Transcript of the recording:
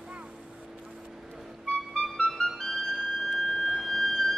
(no speech)